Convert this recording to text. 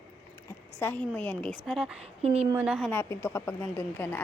At basahin mo yan guys para hindi mo na hanapin to kapag nandun ka na.